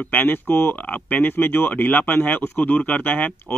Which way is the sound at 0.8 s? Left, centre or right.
Left.